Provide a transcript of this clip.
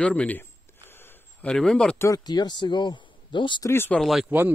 Germany. I remember 30 years ago, those trees were like 1